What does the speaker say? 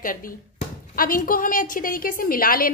कर दी। अब इनको हमें अच्छी तरीके से मिला लेना।